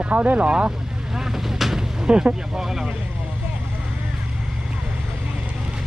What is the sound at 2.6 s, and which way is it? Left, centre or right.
Speech, centre.